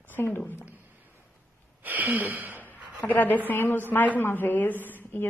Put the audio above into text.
Sem dúvida. Sem dúvida. Agradecemos mais uma vez e